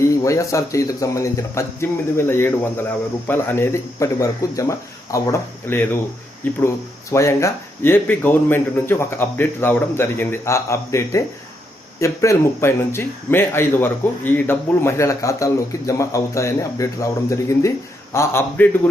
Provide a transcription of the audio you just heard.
ఈ వైఎస్ఆర్ చేయూతకు సంబంధించిన 18,750 రూపాయలు అనేది ఇప్పటి వరకు జమ అవ్వడం లేదు. ఇప్పుడు స్వయంగా ఏపీ గవర్నమెంట్ నుంచి ఒక అప్డేట్ రావడం జరిగింది. ఆ అప్డేటే ఏప్రిల్ 30 నుంచి మే 5 వరకు ఈ డబ్బులు మహిళల ఖాతాల్లోకి జమ అవుతాయని అప్డేట్ రావడం జరిగింది. ఆ అప్డేట్.